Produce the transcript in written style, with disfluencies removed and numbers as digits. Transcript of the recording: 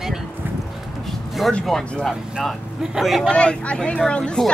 Many. You're going to have none. Wait, I hang around this